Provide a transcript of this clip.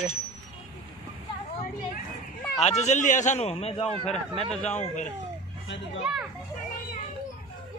आज जल्दी ऐसा नो, मैं जाऊँ फिर, मैं तो जाऊँ फिर, मैं तो जाऊँ।